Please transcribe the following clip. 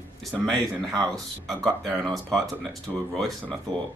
This amazing house. I got there and I was parked up next to a Royce, and I thought,